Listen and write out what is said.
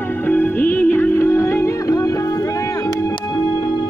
ᱤᱧᱟᱜ ᱦᱚᱨᱚᱜ ᱵᱟᱸᱫᱮ᱾